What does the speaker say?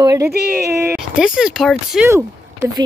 What it is. This is part 2. The